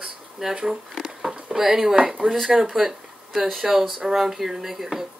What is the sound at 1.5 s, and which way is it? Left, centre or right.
Speech, centre.